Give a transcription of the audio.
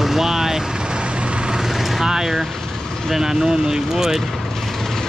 Y higher than I normally would.